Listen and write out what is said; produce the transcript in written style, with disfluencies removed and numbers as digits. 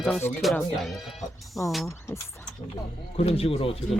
여기다 하는 게 아니야, 딱 봐도. 어, 했어. 그런 식으로 지금.